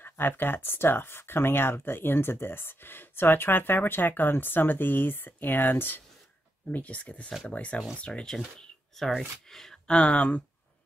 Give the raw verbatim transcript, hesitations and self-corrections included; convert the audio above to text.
I've got stuff coming out of the ends of this. So I tried Fabri-Tac on some of these, and let me just get this out of the way so I won't start itching. Sorry. Um,